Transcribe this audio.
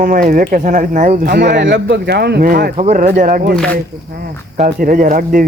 Vacation આવી રીતના આવ્યું હતું શિયાળાનું. અમારે લગભગ જવાનું થાય. મેં ખબર રજા રાખી દીધી. કાલથી રજા રાખી દેવી.